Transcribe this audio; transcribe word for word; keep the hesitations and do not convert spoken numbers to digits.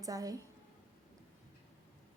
आहे.